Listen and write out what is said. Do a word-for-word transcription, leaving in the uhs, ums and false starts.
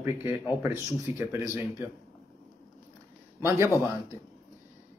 Opere sufiche, per esempio. Ma andiamo avanti.